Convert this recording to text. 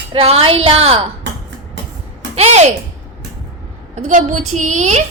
రాయిలా. ఏ అదిగో బూచి.